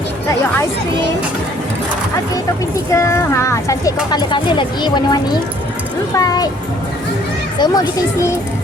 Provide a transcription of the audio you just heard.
Got your ice cream. Okay, topping tiga. Ha, cantik kau colour-colour lagi, warna-warni. Empat. Semua kita isi.